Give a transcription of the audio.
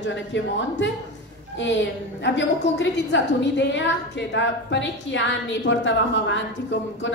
Regione Piemonte e abbiamo concretizzato un'idea che da parecchi anni portavamo avanti con